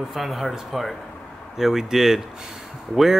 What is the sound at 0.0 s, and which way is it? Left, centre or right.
Speech, centre.